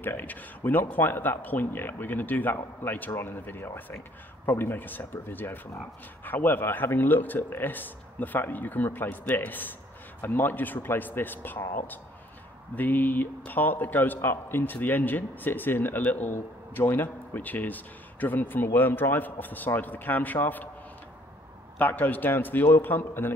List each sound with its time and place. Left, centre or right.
0.0 s speech: left
12.7 s speech: left
21.7 s speech: left